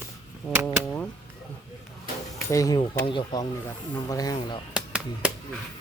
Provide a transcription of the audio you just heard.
โอ้ย ไปหิ้วของเจ้าของนี่ครับ น้ำบ่แห้งแล้ว